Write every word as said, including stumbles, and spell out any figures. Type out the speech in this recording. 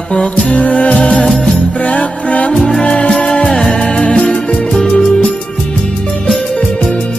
บอกเธอ รักครั้งแรก